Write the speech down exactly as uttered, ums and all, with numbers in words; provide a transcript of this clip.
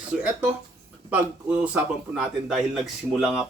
So eto, pag-uusapan po natin dahil nagsimula nga.